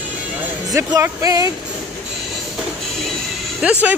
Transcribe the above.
Ziploc bag. This way,